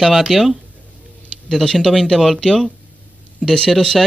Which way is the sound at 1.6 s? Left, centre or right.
Centre.